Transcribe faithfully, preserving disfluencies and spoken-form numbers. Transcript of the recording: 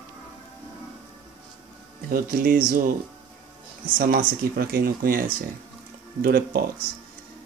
Eu utilizo essa massa aqui, para quem não conhece, é Durepox.